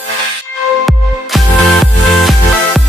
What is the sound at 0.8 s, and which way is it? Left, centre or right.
Music, centre.